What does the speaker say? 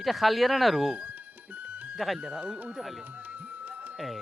এটা খালিয়ারা না রৌ? এটা খাইলে ওইটা খালি।